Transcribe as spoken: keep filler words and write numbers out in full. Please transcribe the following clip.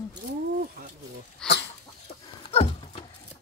Ooh, hot.